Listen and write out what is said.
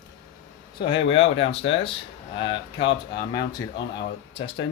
So here we are, we're downstairs. Carbs are mounted on our test